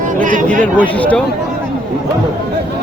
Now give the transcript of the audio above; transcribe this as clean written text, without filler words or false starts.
এটা হচ্ছে গিরের বৈশিষ্ট্য।